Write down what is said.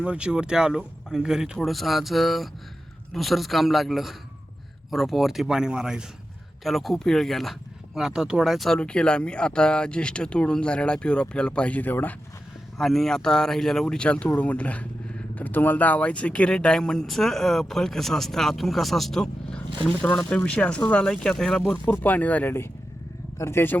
मिरचीवरती आलो आणि घरी थोडंसं आज दुसरंच काम लागलं, रोपावरती पाणी मारायचं, त्याला खूप वेळ गेला. मग आता तोडायला चालू केलं आम्ही. आता ज्येष्ठ तोडून झालेला पेरू आपल्याला पाहिजे तेवढा, आणि आता राहिलेला उडीचाल तोडू म्हटलं. तर तुम्हाला दावायचं की रे डायमंडचं फळ कसं असतं, आतून कसं असतो. तर मित्रांनो, आता विषय असा झाला आहे की आता ह्याला भरपूर पाणी झालेलं आहे, तर त्याच्या.